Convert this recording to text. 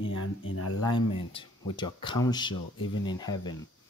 in alignment with your counsel even in heaven.